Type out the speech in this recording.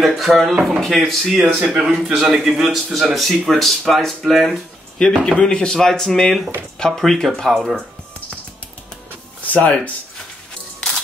Der Colonel von KFC, er ist ja berühmt für seine Gewürz, für seine Secret Spice Blend. Hier habe ich gewöhnliches Weizenmehl, Paprika Powder, Salz.